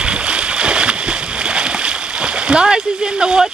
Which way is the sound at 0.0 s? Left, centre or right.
Right.